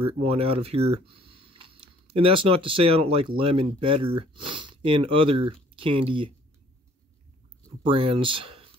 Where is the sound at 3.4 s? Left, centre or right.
Right.